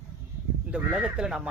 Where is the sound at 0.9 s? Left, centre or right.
Centre.